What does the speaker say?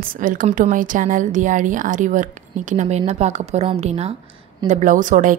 Welcome to my channel Thiyazhi Aari work. இன்றைக்கி நம்ம என்ன பார்க்க போகிறோம் அப்படின்னா, இந்த ப்ளவுஸோட